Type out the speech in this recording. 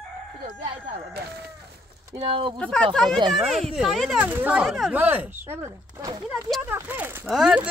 بیا، بیا، بیا. اینا بوزو پا. سایه داری، سایه داری، سایه داری. اینا بیا داخل.